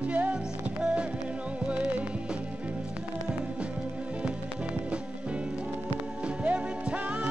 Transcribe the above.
Just turn away. Every time.